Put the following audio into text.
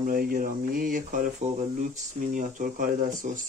همراه گرامی، یه کار فوق لوکس مینیاتور، کار دست.